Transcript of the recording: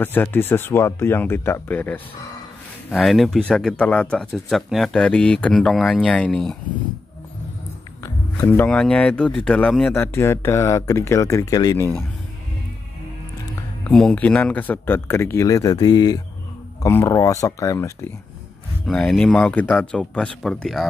Terjadi sesuatu yang tidak beres. Nah, ini bisa kita lacak jejaknya dari gentongannya ini. Gentongannya itu di dalamnya tadi ada kerikil-kerikil ini. Kemungkinan kesedot kerikilnya jadi kemerosok kayak mesti. Nah, ini mau kita coba seperti apa.